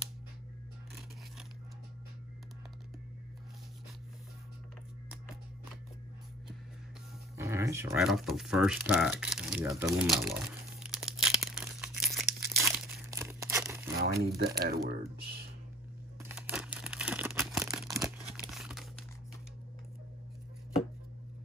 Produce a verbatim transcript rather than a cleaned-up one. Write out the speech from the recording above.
All right, so right off the first pack, we got the LaMelo. Now I need the Edwards.